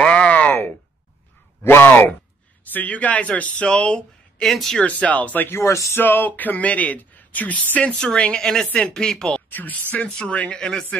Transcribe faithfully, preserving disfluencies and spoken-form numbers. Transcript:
Wow. Wow. So you guys are so into yourselves. Like, you are so committed to censoring innocent people. To censoring innocent.